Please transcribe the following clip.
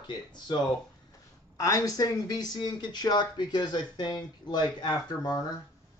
It. So I'm saying Vesey and Tkachuk because I think, like, after Marner.